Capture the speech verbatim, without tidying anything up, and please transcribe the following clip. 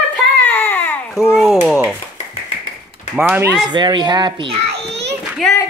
Pen. Cool. Mommy's very happy. You're